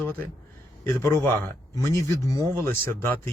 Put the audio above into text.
І тепер увага, мені відмовилися дати.